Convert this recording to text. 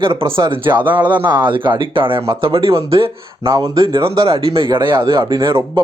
ப்ரெஸ்ஸாக இருந்துச்சு, அதனால தான் நான் அதுக்கு அடிக்ட் ஆனேன். மற்றபடி வந்து நான் வந்து நிரந்தர அடிமை கிடையாது அப்படின்னு ரொம்ப.